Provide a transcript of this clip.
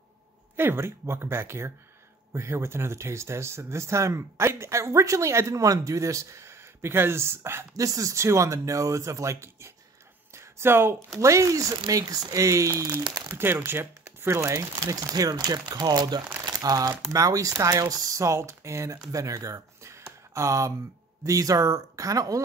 Hey everybody, welcome back here. We're here with another taste test. This time, I originally I didn't want to do this because this is too on the nose of like... So, Lay's makes a potato chip, Frito-Lay makes a potato chip called Maui Style Salt and Vinegar. These are kind of only